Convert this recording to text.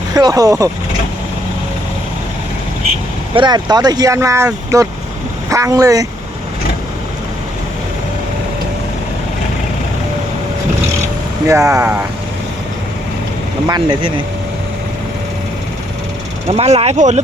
โอ้โห ไม่ได้ตอตะเคียนมารถพังเลย เนี่ย น้ำมันเลยที่นี่ น้ำมันหลายโพดหรือ